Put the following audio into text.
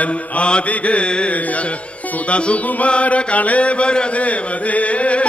ആദികേശ സുതസുകുമാര കളേബര ദേവതേ.